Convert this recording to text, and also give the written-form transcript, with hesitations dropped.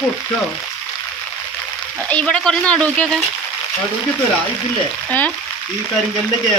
പൊട്ടോ? ഇവിടെ കുറച്ച് നടുക്കൊക്കെ. നടുക്കെത്തൂല, ഇതില്ലേ? ഏ? ഈ കരിങ്കല്ലിന്റെ.